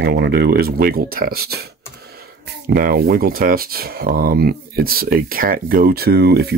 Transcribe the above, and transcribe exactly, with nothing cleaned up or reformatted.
I want to do is wiggle test. Now, wiggle test, um, it's a cat go-to if you